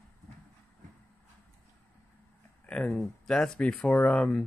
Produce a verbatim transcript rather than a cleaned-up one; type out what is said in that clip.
And that's before um.